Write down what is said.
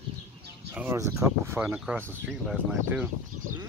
Oh, there was a couple fighting across the street last night too.